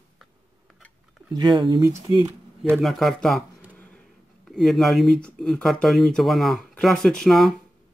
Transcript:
Dwie limitki, jedna karta limitowana klasyczna.